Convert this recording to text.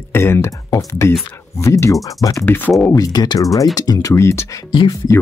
end of this video. But before we get right into it, if you